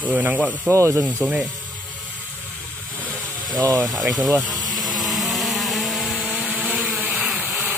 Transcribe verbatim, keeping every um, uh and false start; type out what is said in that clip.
Ừ, nắng quá. Rồi dừng xuống đi. Rồi, hạ cánh xuống luôn.